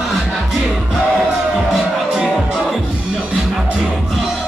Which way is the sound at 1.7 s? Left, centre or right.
Centre.